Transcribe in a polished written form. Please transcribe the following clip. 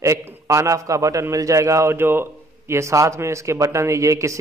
एक on off का button मिल जाएगा और जो ये साथ में इसके बटन है ये किसी